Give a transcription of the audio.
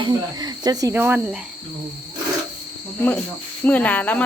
จะสินอนแหละ มื้อหน้าแล้วมา